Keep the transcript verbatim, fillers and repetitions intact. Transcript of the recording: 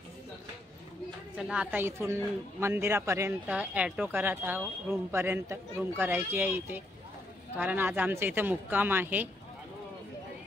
चला, आता इथून मंदिरापर्यंत ॲटो करत आहो, रूमपर्यंत. रूम करायची आहे इथे, कारण आज आमचं इथं मुक्काम आहे.